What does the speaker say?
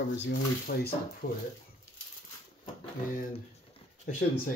Is the only place to put it. And I shouldn't say